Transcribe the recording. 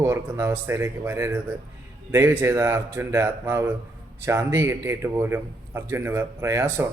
ഓർക്കുന്ന അവസ്ഥയിലേക്ക് വരരുത്. ദയവ് ചെയ്ത അർജുന്റെ ആത്മാവ് ശാന്തി കിട്ടിയിട്ട് പോലും അർജുന് പ്രയാസം.